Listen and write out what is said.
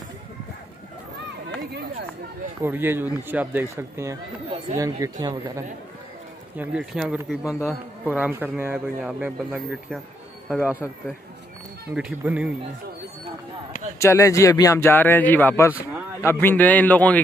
और ये जो नीचे आप देख सकते हैं ये अंगीठियाँ वगैरह, ये अंगीठियाँ अगर कोई बंदा प्रोग्राम करने आए तो यहाँ पे बंदा अंगीठियाँ लगा सकते हैं, अंगीठी बनी हुई है। चलें जी अभी हम जा रहे हैं जी वापस। अभी इन लोगों के।